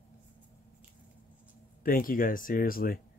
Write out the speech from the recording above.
Thank you guys, seriously.